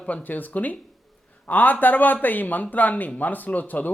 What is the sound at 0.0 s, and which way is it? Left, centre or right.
A man's voice, left.